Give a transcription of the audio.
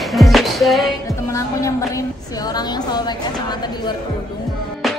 Ada temen aku nyamperin si orang yang selalu pakai kacamata di luar kerudung.